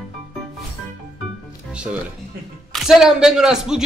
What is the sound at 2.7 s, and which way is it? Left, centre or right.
Speech, centre.